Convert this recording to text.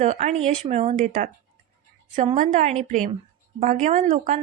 आणि यश मिळवून देतात. संबंध आणि प्रेम. भाग्यवान लोकांना.